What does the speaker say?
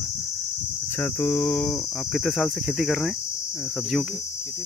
अच्छा, तो आप कितने साल से खेती कर रहे हैं सब्जियों की? खेती।